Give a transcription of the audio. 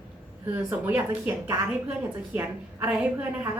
คือสมมติอยากจะเขียนการ์ดให้เพื่อนอยากจะเขียนอะไรให้เพื่อนนะคะ